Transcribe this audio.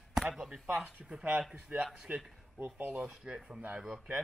I've got to be fast to prepare because the axe kick will follow straight from there, okay?